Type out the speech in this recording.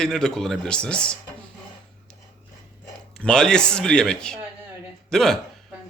Peynir de kullanabilirsiniz. Maliyetsiz bir yemek. Aynen öyle. Değil mi? Bence.